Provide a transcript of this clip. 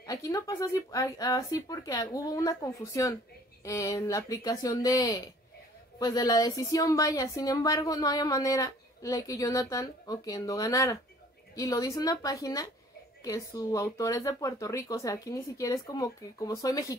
Aquí no pasó así porque hubo una confusión en la aplicación de la decisión, vaya. Sin embargo, no había manera en la que Jonathan Oquendo ganara. Y lo dice una página que su autor es de Puerto Rico, o sea, aquí ni siquiera es como que como soy mexicano.